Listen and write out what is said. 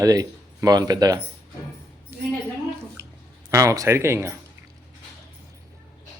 అదే బాగుంది పెద్దగా. ఒక సైడ్కే ఇంకా.